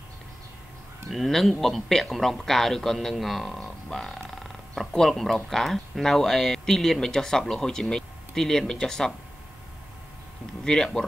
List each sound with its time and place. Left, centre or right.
1.1 s a man's voice: centre
10.6 s speech: centre